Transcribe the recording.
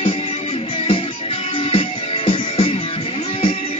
(no speech)